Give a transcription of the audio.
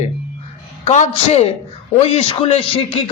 কাঁদছে ওই স্কুলের শিক্ষিকা।